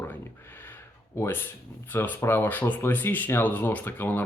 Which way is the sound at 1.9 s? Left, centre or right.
Left.